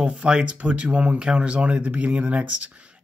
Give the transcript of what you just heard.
Fights, put 2 1/1 counters on it at the beginning of the next